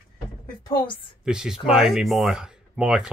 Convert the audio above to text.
With Paul's This is clothes. Mainly my